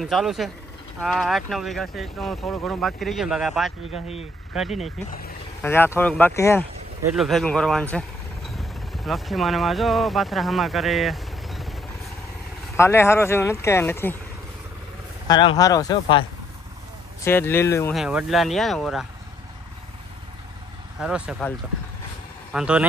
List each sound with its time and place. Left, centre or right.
0.0 s speech: centre
3.9 s speech: left
4.6 s speech: centre
12.7 s speech: centre
15.2 s speech: centre
21.0 s speech: centre